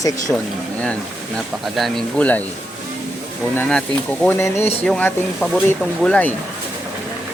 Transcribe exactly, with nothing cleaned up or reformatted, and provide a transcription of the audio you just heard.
Section. Ayan, napakadaming gulay. Una nating kukunin is yung ating paboritong gulay.